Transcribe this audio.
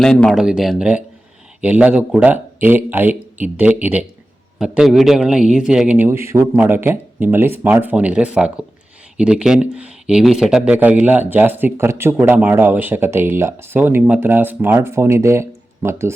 Online ಮಾಡೋದಿದೆ ಅಂದರೆ ಎಲ್ಲದೂ ಕೂಡ AI ಇದ್ದೇ ಇದೆ. ಮತ್ತು ವೀಡಿಯೋಗಳನ್ನ ಈಸಿಯಾಗಿ ನೀವು ಶೂಟ್ ಮಾಡೋಕ್ಕೆ ನಿಮ್ಮಲ್ಲಿ ಸ್ಮಾರ್ಟ್ಫೋನ್ ಇದ್ದರೆ ಸಾಕು. ಇದಕ್ಕೇನು ಹೆವಿ ಸೆಟಪ್ ಬೇಕಾಗಿಲ್ಲ, ಜಾಸ್ತಿ ಖರ್ಚು ಕೂಡ ಮಾಡೋ ಅವಶ್ಯಕತೆ ಇಲ್ಲ. ಸೊ ನಿಮ್ಮ ಹತ್ರ ಸ್ಮಾರ್ಟ್ಫೋನ್ ಇದೆ ಮತ್ತು.